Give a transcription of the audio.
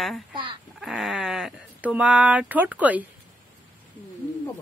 তোমার ঠোঁট কই?